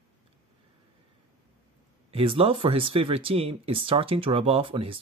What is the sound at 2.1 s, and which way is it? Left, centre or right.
Speech, right.